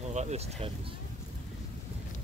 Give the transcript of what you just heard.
What about this Thames?